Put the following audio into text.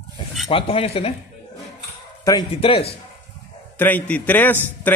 ¿Cuántos años tenés? 33. 33.